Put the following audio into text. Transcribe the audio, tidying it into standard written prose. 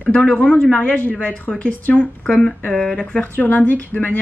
Dans le roman du mariage, il va être question, comme la couverture l'indique de manière